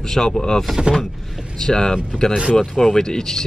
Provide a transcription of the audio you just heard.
Shop of Spoon. We're gonna do a tour with each.